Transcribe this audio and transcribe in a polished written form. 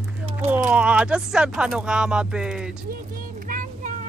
Boah, das ist ja ein Panoramabild. Wir gehen wandern.